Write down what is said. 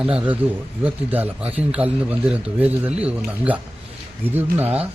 ಅನ್ನೋದು ಇವತ್ತಿದ್ದಲ್ಲ, ಪ್ರಾಚೀನ ಕಾಲದಿಂದ ಬಂದಿರೋಂಥ ವೇದದಲ್ಲಿ ಒಂದು ಅಂಗ. ಇದನ್ನು.